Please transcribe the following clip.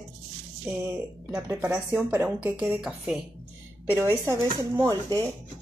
La preparación para un queque de café, pero esta vez el molde.